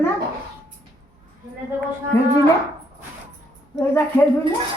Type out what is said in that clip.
না? খেলবি না? ওইটা খেলবি না?